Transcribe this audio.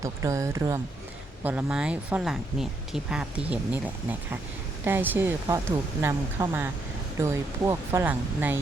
ตกโดยรวม ผลไม้ฝรั่งเนี่ยที่ภาพที่เห็นนี่แหละนะคะ ได้ชื่อเพราะถูกนำเข้ามาโดยพวกฝรั่งใน